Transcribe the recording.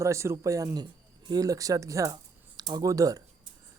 1500 रुपयांनी, हे लक्षात घ्या अगोदर.